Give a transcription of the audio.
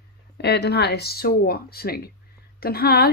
Den här är så snygg. Den här.